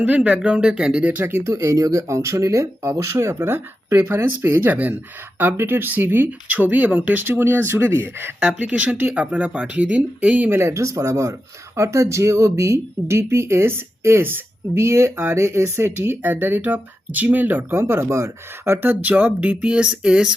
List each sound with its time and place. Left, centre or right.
0.0 s speech: centre
1.1 s speech: right
1.5 s speech: right
4.7 s speech: right
10.5 s speech: right; by 20.3 s centre